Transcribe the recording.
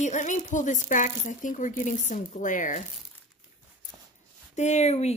Let me pull this back because I think we're getting some glare. There we